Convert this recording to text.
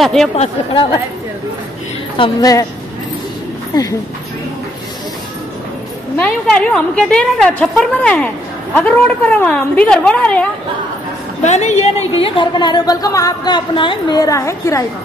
रही है पास खड़ा हुआ। हम मैं यूं कह रही हूँ, हम क्या डेरा का छप्पर में रहे हैं, अगर रोड पर हम भी घर बना रहे हैं। मैंने ये नहीं कही घर बना रहे हो, बल्कि आपका अपना है, मेरा है किराए का।